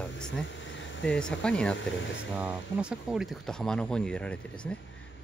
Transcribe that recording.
ですね。で、坂になってるんですが、この坂を降りていくと浜の方に出られてですね。